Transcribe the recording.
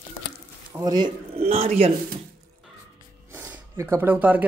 और ये नारियल, ये कपड़े उतार के।